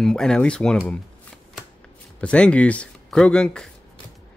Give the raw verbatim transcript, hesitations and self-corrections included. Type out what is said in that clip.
And, and at least one of them. But Zangoose, Croagunk,